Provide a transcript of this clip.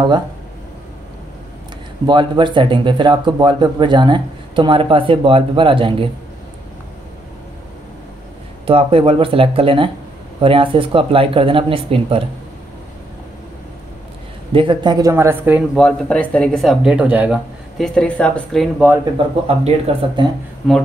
होगा wallpaper setting पे, फिर आपको वॉलपेपर पर जाना है तो हमारे पास ये वॉलपेपर आ जाएंगे। तो आपको ये वॉलपेपर सेलेक्ट कर लेना है और यहाँ से इसको अप्लाई कर देना अपनी स्क्रीन पर। देख सकते हैं कि जो हमारा स्क्रीन वॉलपेपर है इस तरीके से अपडेट हो जाएगा। तो इस तरीके से आप स्क्रीन वॉलपेपर को अपडेट कर सकते हैं।